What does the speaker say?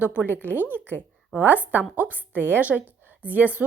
До поліклініки, вас там обстежать, з'ясують.